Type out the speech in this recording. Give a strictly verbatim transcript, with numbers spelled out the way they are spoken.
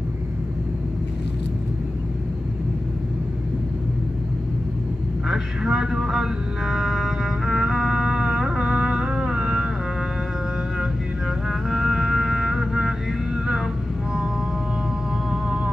أشهد أن لا إله إلا الله.